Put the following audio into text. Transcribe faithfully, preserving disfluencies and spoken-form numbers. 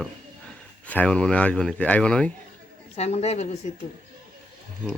Simon মনে হয় আসবো নিতে আইব নয়। সাইমন ড্রাইভার গেছি তো।